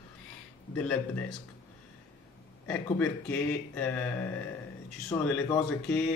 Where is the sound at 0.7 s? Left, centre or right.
Centre.